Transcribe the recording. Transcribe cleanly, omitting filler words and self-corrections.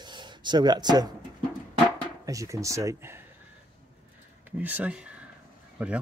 So we had to, as you can see, can you see? Well, yeah.